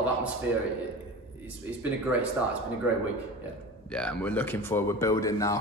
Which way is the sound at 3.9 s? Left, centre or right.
Centre.